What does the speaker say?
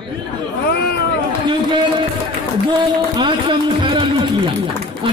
क्योंकि वो आज का मुशायरा लूट लिया।